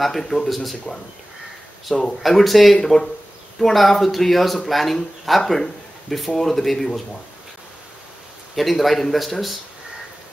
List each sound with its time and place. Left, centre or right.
0.0 s speech: centre
1.9 s speech: centre
2.2 s speech: centre
2.8 s speech: centre
3.7 s speech: centre
8.5 s speech: centre